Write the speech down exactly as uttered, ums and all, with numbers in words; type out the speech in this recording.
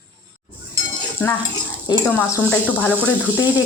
না, এই তো মাশরুমটা একটু ভালো করে ধুতেই।